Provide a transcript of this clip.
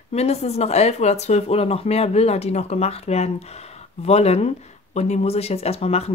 Mindestens noch 11 oder 12 oder noch mehr Bilder, die noch gemacht werden wollen. Und die muss ich jetzt erstmal machen.